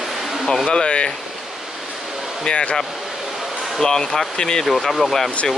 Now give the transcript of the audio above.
ผมก็เลย เนี่ยครับ ลองพักที่นี่ดูครับโรงแรมซิล